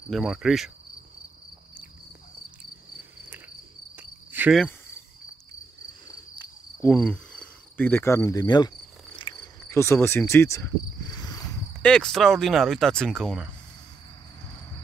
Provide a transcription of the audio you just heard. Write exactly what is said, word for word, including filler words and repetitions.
De macriș și cu un pic de carne de miel și o să vă simțiți extraordinar. Uitați încă una.